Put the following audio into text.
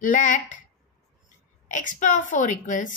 Let x power 4 equals